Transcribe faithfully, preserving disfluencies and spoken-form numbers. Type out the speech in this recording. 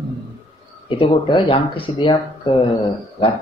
එතකොට යම්කිසි දෙයක්.